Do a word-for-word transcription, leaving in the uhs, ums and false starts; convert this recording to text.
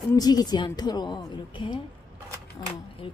움직이지 않도록 이렇게 어, 이렇게.